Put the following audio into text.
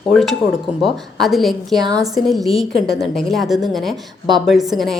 ഒഴിച്ച് കൊടുക്കുമ്പോൾ അതിൽ ഗ്യാസിന് ലീക്ക് ഉണ്ടെന്നുണ്ടെങ്കിൽ അതിൽ നിന്ന് ഇങ്ങനെ ബബിൾസ് ഇങ്ങനെ.